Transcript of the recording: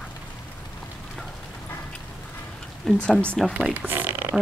And some snowflakes.